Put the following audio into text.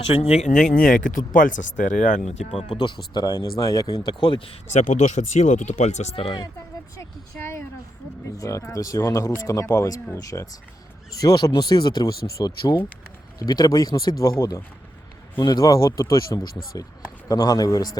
Що, ні, тут пальця стер, реально, типу, подошву стирає. Не знаю, як він так ходить. Вся подошва ціла, а тут пальця стирає. Там вообще кіча грав, футбол. Да, тобто його нагрузка на палець виходить. Все, щоб носив за 3800, чув? Тобі треба їх носити 2 года. Ну не 2 года, то точно будеш носити. Поки нога не виросте.